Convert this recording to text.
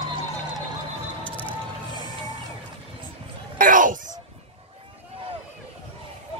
Miles!